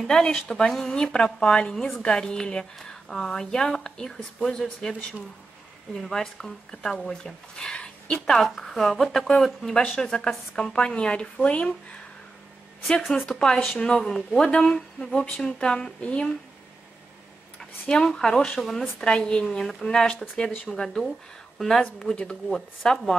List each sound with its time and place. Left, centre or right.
0.0 s speech: centre
5.9 s speech: centre; by 12.0 s left
13.1 s speech: centre
17.6 s speech: centre
22.1 s speech: left
22.5 s speech: centre